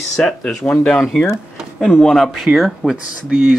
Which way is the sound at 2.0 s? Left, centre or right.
Centre.